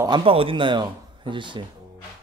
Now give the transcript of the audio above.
안방 어딨나요, 혜주 씨?